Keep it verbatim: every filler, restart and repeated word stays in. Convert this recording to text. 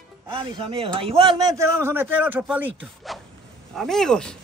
Ah, mis amigos, igualmente vamos a meter otro palito. Amigos.